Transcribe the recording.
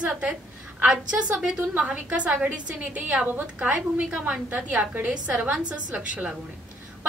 जात आहेत. आजच्या सभेतून महाविकास आघाडीचे नेते याबाबत काय भूमिका मांडतात याकडे सर्वांचंच लक्ष लागून आहे.